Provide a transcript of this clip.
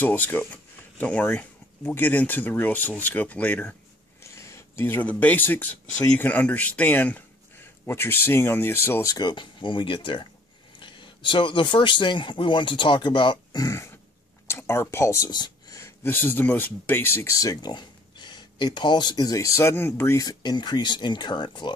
Oscilloscope. Don't worry, we'll get into the real oscilloscope later. These are the basics so you can understand what you're seeing on the oscilloscope when we get there. So the first thing we want to talk about are pulses. This is the most basic signal. A pulse is a sudden, brief increase in current flow.